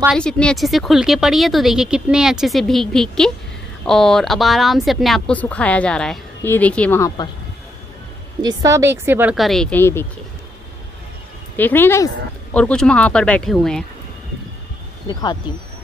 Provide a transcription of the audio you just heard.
बारिश इतने अच्छे से खुल के पड़ी है तो देखिए कितने अच्छे से भीग भीग के, और अब आराम से अपने आप को सुखाया जा रहा है। ये देखिए वहाँ पर ये सब एक से बढ़कर एक है, ये देखिए, देख रहे हैं गाइस। और कुछ वहाँ पर बैठे हुए हैं, दिखाती हूँ।